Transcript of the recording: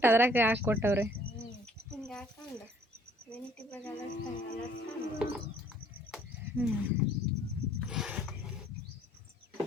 ಅದ್ರಾಗ ಹಾಕಿ ಕೊಟ್ಟವ್ರೆ. ಹಿಂಗೆ ಹಾಕೊಂಡು ವೆನಿಟಿ ಬ್ಯಾಗ್ ಅಲರ್ಸ್ದಂಗೆ ಅಲರ್ಸ್ಕೊಂಡು. ಹ್ಞೂ.